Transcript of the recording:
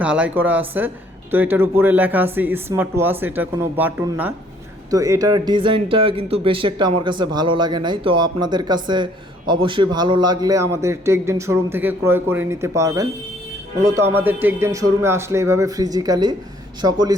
ঢালাই করা আছে। তো এটার উপরে লেখা আছে স্মার্ট ওয়াচ, এটা কোনো বাটন না। তো এটার ডিজাইনটা কিন্তু বেশি একটা আমার কাছে ভালো লাগে নাই। তো আপনাদের কাছে অবশ্যই ভালো লাগলে আমাদের টেকডেন শোরুম থেকে ক্রয় করে নিতে পারবেন। মূলত আমাদের টেকডেন শোরুমে আসলে এভাবে ফিজিক্যালি সকল।